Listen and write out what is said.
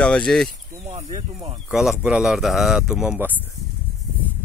Yağacaq. Duman, duman. Qalaq buralarda, hə, duman bastı.